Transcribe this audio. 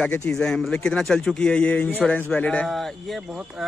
क्या क्या चीज़ें हैं, मतलब कितना चल चुकी है ये, इंश्योरेंस वैलिड है? ये बहुत।